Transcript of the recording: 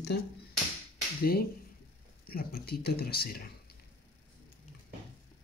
De la patita trasera.